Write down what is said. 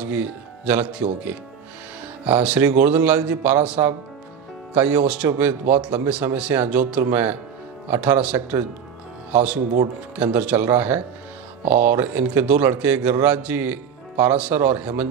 की झलक थी होगी। श्री गोवर्धन लाल जी पारा साहब का ये ऑस्टियोपैथ बहुत लंबे समय से यहाँ जोधपुर में 18 sector housing board के अंदर चल रहा है और इनके दो लड़के गिरिराज जी पारासर और हेमंत।